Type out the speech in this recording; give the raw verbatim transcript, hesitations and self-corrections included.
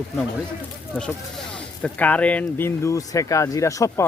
শুকনো মরিচ দর্শক। তো কারেন্ট, বিন্দু, সেকা, জিরা সব পাওয়া।